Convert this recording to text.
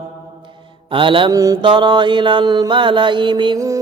আলাম তারা ইলাল মালাই মিন।